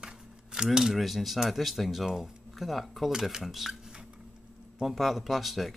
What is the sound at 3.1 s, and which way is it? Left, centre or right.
Speech, centre.